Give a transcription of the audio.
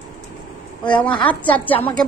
ওই আমার হাত চাটছে আমাকে।